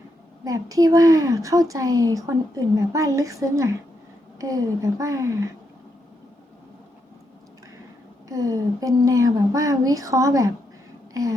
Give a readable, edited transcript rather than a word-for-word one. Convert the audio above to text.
แบบที่ว่าเข้าใจคนอื่นแบบว่าลึกซึ้งอ่ะ เออแบบว่า เออเป็นแนวแบบว่าวิเคราะห์แบบ